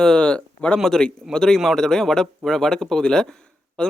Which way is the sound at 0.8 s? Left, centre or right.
Centre.